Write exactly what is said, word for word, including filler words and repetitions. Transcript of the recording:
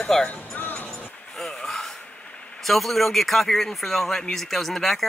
Car. Ugh. So hopefully we don't get copywritten for all that music that was in the background.